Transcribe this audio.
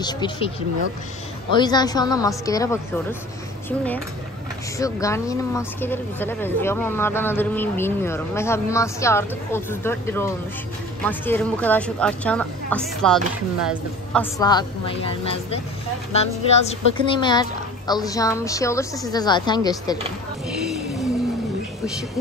Hiçbir fikrim yok. O yüzden şu anda maskelere bakıyoruz. Şimdi şu Garnier'in maskeleri güzele benziyor ama onlardan alır mıyım bilmiyorum. Mesela bir maske artık 34 lira olmuş. Maskelerin bu kadar çok artacağını asla düşünmezdim. Asla aklıma gelmezdi. Ben birazcık bakınayım, eğer alacağım bir şey olursa size zaten gösteririm. Işık.